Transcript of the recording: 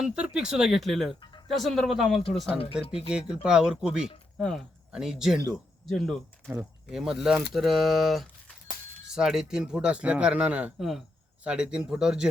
आंतरपीक सुद्धा घेतलेलं, त्या संदर्भात आम्हाला थोडं सांगा. आंतरपीक एक पावर कोबी आणि झेंडू. झेंडू. हे मधलं अंतर 3.5 फूट असल्या कारणानं 3.5 फुटावर.